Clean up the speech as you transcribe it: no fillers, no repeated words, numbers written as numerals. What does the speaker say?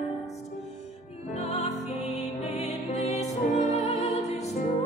Nothing in this world is true.